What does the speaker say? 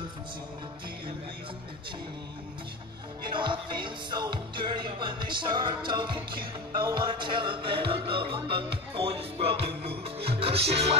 Doesn't seem to be a reason to change. You know, I feel so dirty when they start talking cute. I wanna tell her that I love her, but the point is probably moot. 'Cause she's